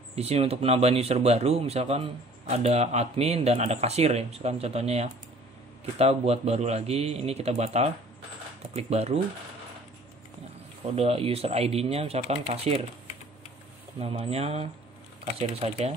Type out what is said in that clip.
Di sini untuk penambahan user baru, misalkan ada admin dan ada kasir ya, misalkan contohnya ya. Kita buat baru lagi, ini kita batal, kita klik baru. Kode user ID-nya misalkan kasir, namanya kasir saja.